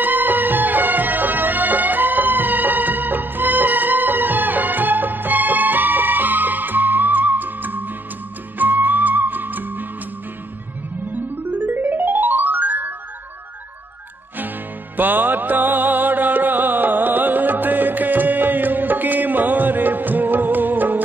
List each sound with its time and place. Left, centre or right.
0.0 s music: right
11.5 s music: right
15.0 s music: right